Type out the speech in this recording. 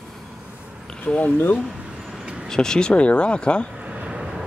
It's all new. So she's ready to rock, huh?